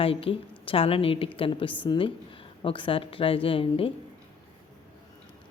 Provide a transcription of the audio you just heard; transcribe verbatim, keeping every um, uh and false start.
పైకి చాలా నీట్గా కనిపిస్తుంది. ఒకసారి ట్రై చేయండి.